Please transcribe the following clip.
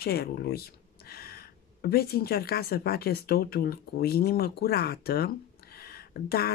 Cerului. Veți încerca să faceți totul cu inimă curată, dar